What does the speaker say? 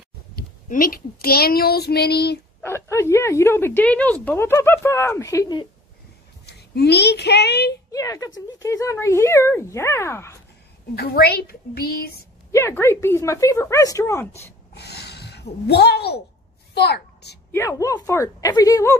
McDaniel's Mini. Yeah, you know McDaniel's? Blah, blah, blah, blah, blah. I'm hating it. Nikkei? Yeah, I got some Nikkei's on right here. Yeah. Grape Bees. Yeah, Grape Bees, my favorite restaurant. Wall Fart. Yeah, Wall Fart. Everyday low.